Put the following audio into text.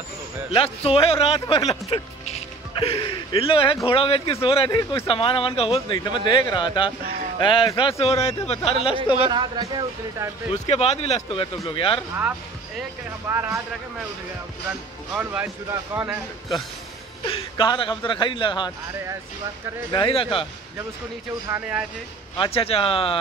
लस्त सोए और रात भर लस्त। इन लोग है घोड़ा बेच के सो रहे थे, कोई सामान वामान का होश नहीं था। मैं देख रहा था ऐसा सो रहे थे, बता रहे लस्त हो गए। हाथ रखे उतने टाइम पे, उसके बाद भी लस्त हो गए तुम लोग यार। आप एक बार हाथ रखे, मैं उठ गया तुरंत। कौन भाई छुरा कौन है? कहाँ रखा? हम तो रखा ही नहीं हाथ। अरे ऐसी बात कर रहे हैं, नहीं रखा। जब उसको नीचे उठाने आए थे। अच्छा।